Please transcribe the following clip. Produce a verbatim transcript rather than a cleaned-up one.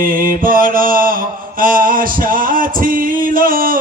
বড় আশা ছিল।